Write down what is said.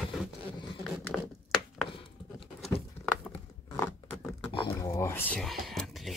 О, все, отлично.